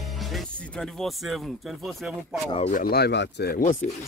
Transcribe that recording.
AC 24/7, 24/7 power. We are live at what's it?